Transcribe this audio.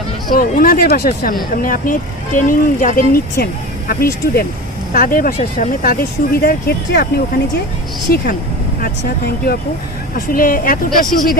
ও, ওনাদের বাসার সামনে। তার মানে আপনি ট্রেনিং যাদের নিচ্ছেন, আপনি স্টুডেন্ট, তাদের বাসার সামনে, তাদের সুবিধার ক্ষেত্রে আপনি ওখানে যে শেখান। আচ্ছা, thank you আপু। আসলে এতটা সুবিধা।